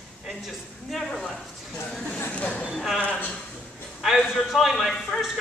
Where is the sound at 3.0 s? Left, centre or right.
Left.